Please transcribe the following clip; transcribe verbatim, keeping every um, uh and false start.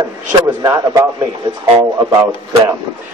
Show is not about me. It's all about them.